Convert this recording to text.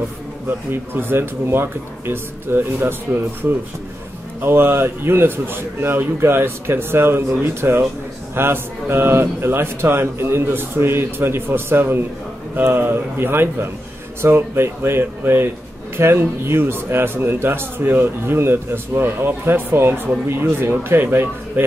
That we present to the market is industrial approved. Our units, which now you guys can sell in the retail, has a lifetime in industry 24/7 behind them. So they can use as an industrial unit as well. Our platforms, what we're using, okay, they